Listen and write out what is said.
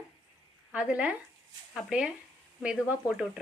அதில் அப்படியே மெதுவாக போட்டு விட்டுருங்க.